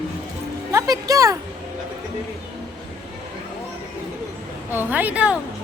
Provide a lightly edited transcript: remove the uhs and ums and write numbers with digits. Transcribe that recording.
Lapit ka. Oh, hi daw.